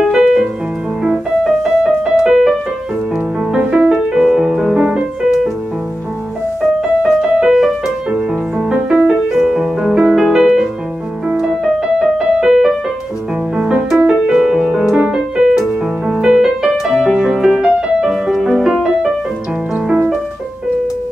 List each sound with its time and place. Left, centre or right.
0.0 s music: centre
3.5 s music: centre
6.8 s music: centre
8.1 s music: centre
13.6 s music: centre